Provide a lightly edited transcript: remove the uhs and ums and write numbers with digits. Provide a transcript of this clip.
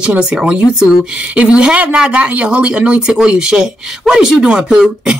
Channels here on YouTube. If you have not gotten your holy anointed oil yet, what is you doing, Pooh?